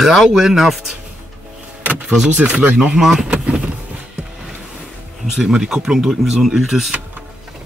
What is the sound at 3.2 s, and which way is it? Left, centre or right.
Vehicle, right.